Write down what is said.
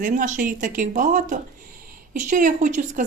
У нас ще їх таких багато. І що я хочу сказати?